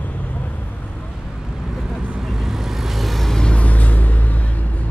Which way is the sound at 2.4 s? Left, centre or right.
Centre.